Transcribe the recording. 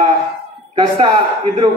ಕಷ್ಟ ಇದ್ರೂ.